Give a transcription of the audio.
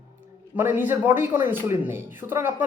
মানে নিজের বডি কোনো ইনসুলিন নেই, সুতরাং আপনার